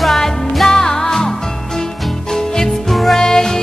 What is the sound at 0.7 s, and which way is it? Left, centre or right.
Music, centre.